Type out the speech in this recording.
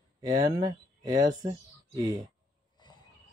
NSE।